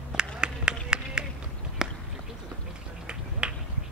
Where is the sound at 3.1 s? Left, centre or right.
Right.